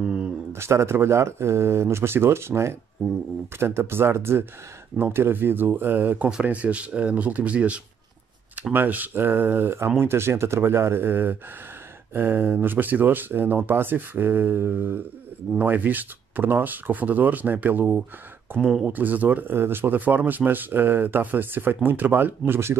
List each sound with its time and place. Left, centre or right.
0.0 s a sound: centre
0.5 s speech: right
6.4 s speech: right
8.7 s speech: right
15.5 s speech: right
18.9 s speech: right
19.5 s speech: right